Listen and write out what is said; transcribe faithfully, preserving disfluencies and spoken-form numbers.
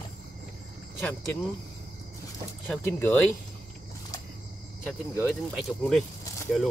Sáu chín, sáu chín rưỡi, sáu chín rưỡi đến bảy chục luôn đi, chơi luôn.